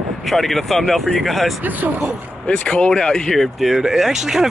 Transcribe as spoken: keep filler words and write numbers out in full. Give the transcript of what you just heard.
Try to get a thumbnail for you guys. It's so cold. It's cold out here, dude. It actually kind of